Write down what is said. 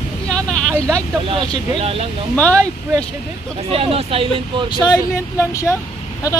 Yan, I like the president. Wala lang, no? My president. Kasi ano, silent worker. Silent lang siya. At